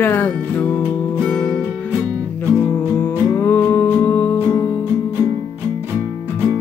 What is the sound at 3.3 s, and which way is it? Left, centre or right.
Music, left.